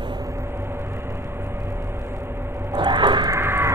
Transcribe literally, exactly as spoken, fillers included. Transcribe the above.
(no speech)